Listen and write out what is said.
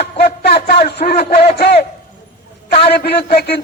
অত্যাচার শুরু করেছে, তার বিরুদ্ধে কিন্তু।